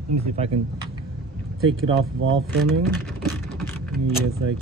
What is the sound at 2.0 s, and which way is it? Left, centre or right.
Speech, right.